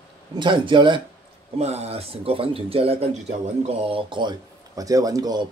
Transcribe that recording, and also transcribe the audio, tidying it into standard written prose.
咁搓完之後咧，咁啊成個粉團之後咧，跟住就揾個蓋或者揾個。